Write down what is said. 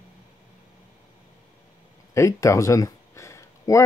8,000? Where